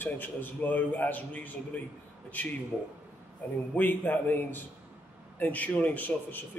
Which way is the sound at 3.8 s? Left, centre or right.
Left.